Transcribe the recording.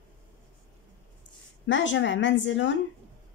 ما جمع منزل؟